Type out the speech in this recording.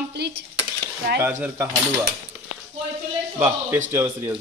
Complete. গাজর কা হালুয়া, বাহ টেস্টি হবে সিরিয়াস।